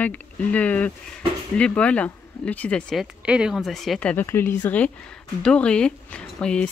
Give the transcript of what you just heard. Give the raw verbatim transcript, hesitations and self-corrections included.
Le, les bols, les petites assiettes et les grandes assiettes avec le liseré doré. Vous voyez.